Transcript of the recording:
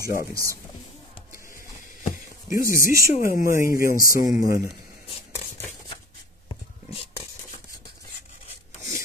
Jovens. Deus existe ou é uma invenção humana?